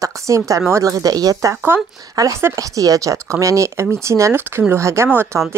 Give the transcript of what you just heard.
التقسيم تاع المواد الغذائية تاعكم على حسب احتياجاتكم، يعني 200 الف تكملوها كاع مواد تنظيف.